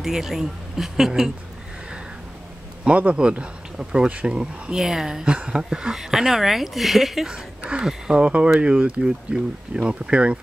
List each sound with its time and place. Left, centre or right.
0.0 s a woman's voice: centre
2.8 s speech: right
4.7 s a woman's voice: centre
5.2 s a woman's voice: right; by 7.2 s centre
7.2 s speech: centre